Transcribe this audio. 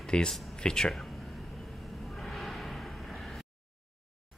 this feature.